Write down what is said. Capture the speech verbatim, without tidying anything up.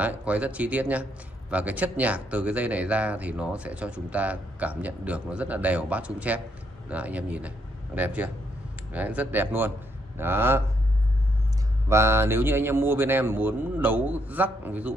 Đấy, quay rất chi tiết nhá. Và cái chất nhạc từ cái dây này ra thì nó sẽ cho chúng ta cảm nhận được nó rất là đều, bass trung treble. Đó, anh em nhìn này, nó đẹp chưa? Đấy, rất đẹp luôn. Đó. Và nếu như anh em mua bên em muốn đấu rắc, ví dụ.